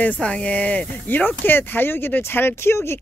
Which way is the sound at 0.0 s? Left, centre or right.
Centre.